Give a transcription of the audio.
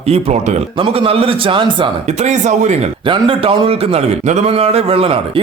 ഈ പ്ലോട്ടുകൾ നമുക്ക് നല്ലൊരു ചാൻസ് ആണ്. ഇത്രയും സൗകര്യങ്ങൾ രണ്ട് ടൗണുകൾക്ക് നടുവിൽ, നെടുമങ്ങാട്, വെള്ളനാട്. ഈ